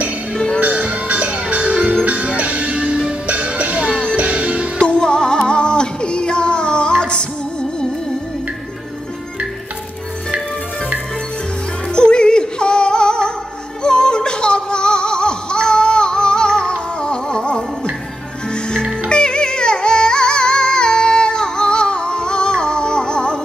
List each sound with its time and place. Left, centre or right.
0.6 s music: right
0.8 s music: right
4.9 s music: left
11.9 s music: left